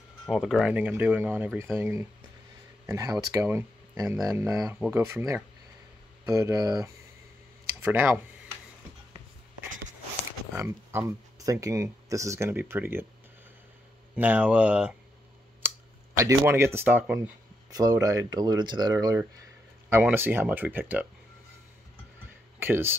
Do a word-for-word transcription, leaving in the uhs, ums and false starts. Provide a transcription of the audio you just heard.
All the grinding I'm doing on everything and, and how it's going, and then uh, we'll go from there. But uh, for now, I'm, I'm thinking this is gonna be pretty good. Now, uh, I do wanna get the stock one flowed. I alluded to that earlier. I wanna see how much we picked up, 'cause